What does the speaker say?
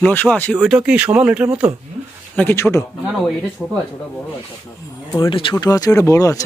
980। ওইটা কি সমান ওইটার মতো নাকি ছোট? না না, এটা ছোট আছে, ওটা বড় আছে আপনার। ও, এটা ছোট আছে, ওটা বড় আছে।